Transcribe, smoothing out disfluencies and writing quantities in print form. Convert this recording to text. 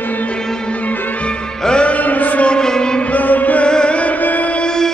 En sonunda beni.